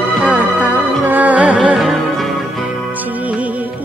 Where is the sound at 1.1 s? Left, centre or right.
Right.